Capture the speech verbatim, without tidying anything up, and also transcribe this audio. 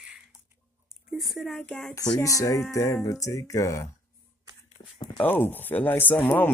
This is what I got. Appreciate that, Matika. Oh, feel like something on.